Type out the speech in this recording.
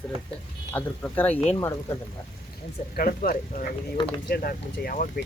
ಇರುತ್ತೆ. ಅದ್ರ ಪ್ರಕಾರ ಏನು ಮಾಡ್ಬೇಕು ಅದನ್ನು ಮಾಡ್ತೀವಿ. ಸರ್, ಕಳೆದ ಬಾರಿ ಈ ಒಂದು ಇನ್ಸಿಡೆಂಟ್ ಆಗ ಮುಂಚೆ ಯಾವಾಗ ಭೇಟಿ?